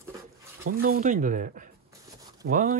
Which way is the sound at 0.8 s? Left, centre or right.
Right.